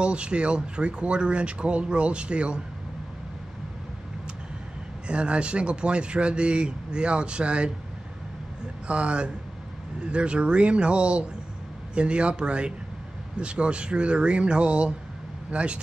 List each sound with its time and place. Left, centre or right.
0.0 s speech: right
5.0 s speech: right
8.8 s speech: right